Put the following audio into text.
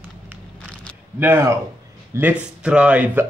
Now, let's try the